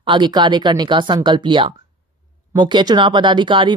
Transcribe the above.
आगे कार्य करने का संकल्प लिया। मुख्य चुनाव पदाधिकारी।